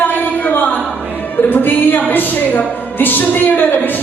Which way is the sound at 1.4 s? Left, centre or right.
Left.